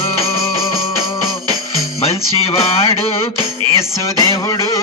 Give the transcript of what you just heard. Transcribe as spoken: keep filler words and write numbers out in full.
మంచివాడు యేసు దేవుడు.